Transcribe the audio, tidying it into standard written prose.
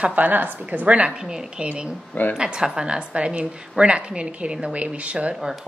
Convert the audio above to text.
Tough on us because we're not communicating. Right. Not tough on us, but I mean, we're not communicating the way we should or